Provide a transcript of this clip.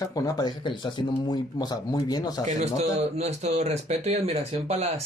Con una pareja que le está haciendo muy, o sea, muy bien, o sea, que nuestro respeto y admiración para la